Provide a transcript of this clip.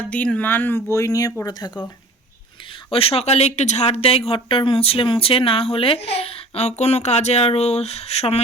দিন মান বই নিয়ে পড়ে থাকো। ওই সকালে একটু ঝাড় দেয় ঘরটার মুছলে মুছে, না হলে কোনো কাজে আর ও সময়।